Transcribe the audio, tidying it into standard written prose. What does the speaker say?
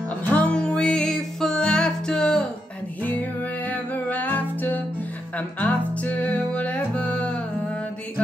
I'm hungry for laughter, and here ever after, I'm after whatever the